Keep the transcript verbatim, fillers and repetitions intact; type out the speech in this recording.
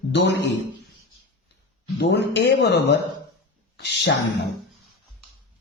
दोन ए, दोन ए बरोबर शहाण्णव.